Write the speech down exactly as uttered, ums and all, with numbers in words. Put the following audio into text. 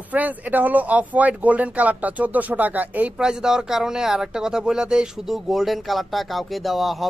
Friends, এটা হলো off white golden কালারটা, চোদ্দশো টাকা। এই প্রাইস দেওয়ার কারণে আর একটা কথা বলে দেই, শুধু গোল্ডেন কালারটা কাউকে দেওয়া হবে।